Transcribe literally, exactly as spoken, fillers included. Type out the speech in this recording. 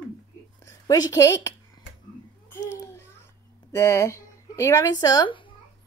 Where's your cake? There. Are you having some?